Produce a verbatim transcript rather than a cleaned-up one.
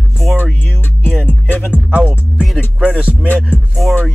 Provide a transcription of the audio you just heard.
for you in heaven. I will be the greatest man for